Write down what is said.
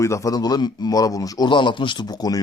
İzafeden dolayı muarab olmuş. Orada anlatmıştı bu konuyu.